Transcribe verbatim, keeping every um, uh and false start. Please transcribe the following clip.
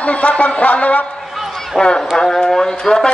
นี่ซัดทันควันเลยครับ โอ้โหเกือบไป